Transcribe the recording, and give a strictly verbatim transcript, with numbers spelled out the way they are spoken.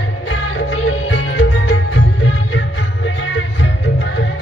फुलाला पाकळ्या शंभर.